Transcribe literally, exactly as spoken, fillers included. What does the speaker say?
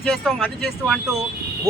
చేస్తాం, అది చేస్తాం అంటూ.